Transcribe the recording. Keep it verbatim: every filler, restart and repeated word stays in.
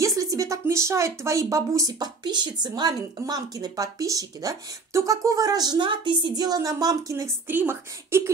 Если тебе так мешают твои бабуси-подписчицы, мамин, мамкины подписчики, да, то какого рожна ты сидела на мамкиных стримах и